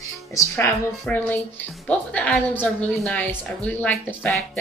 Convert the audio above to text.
It's travel friendly. Both of the items are really nice. I really like the fact